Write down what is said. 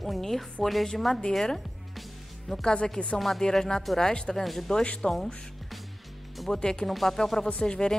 Unir folhas de madeira. No caso aqui são madeiras naturais, tá vendo? De dois tons. Eu botei aqui no papel para vocês verem.